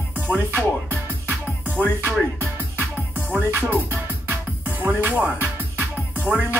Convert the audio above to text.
24, 23, 22, 21, 20 more.